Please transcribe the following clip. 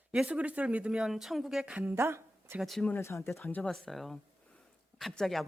예수 그리스도를 믿으면 천국에 간다? 제가 질문을 저한테 던져봤어요. 갑자기.